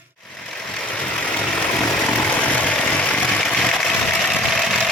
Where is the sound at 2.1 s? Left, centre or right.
Left.